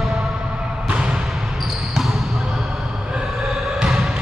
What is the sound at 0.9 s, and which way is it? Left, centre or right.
Basketball bounce, centre.